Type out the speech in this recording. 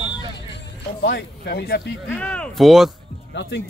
Don't bite. Don't get beat deep. Fourth. Nothing.